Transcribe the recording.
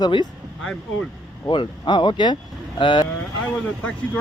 Service? I'm old. Old. Ah, okay. I was a taxi.